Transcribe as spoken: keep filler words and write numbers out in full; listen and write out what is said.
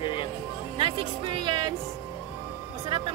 Nice experience. Masarap ang